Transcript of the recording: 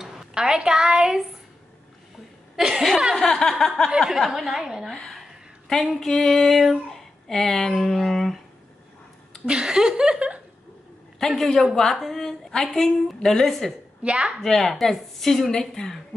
Alright guys. Mẹ muốn nói gì mẹ nói. Thank you and thank you for watching. I think delicious. Yeah? Yeah. See you next time.